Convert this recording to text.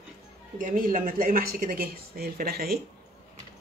جميل لما تلاقي محشي كده جاهز. اهي الفراخ اهي.